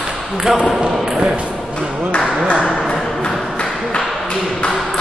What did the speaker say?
No.